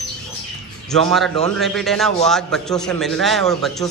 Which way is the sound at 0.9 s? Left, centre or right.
Centre.